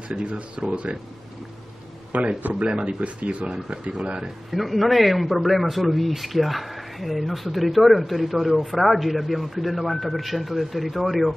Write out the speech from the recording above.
Disastrose. Qual è il problema di quest'isola in particolare? No, non è un problema solo di Ischia. Il nostro territorio è un territorio fragile, abbiamo più del 90% del territorio.